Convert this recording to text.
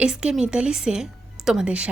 SK মিতালিসে তোমাদের।